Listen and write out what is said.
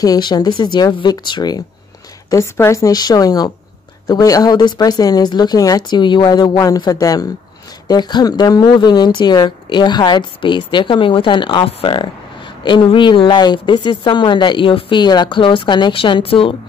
This is your victory. This person is showing up. The way how this person is looking at you, you are the one for them. They're moving into your heart space. They're coming with an offer. In real life, this is someone that you feel a close connection to.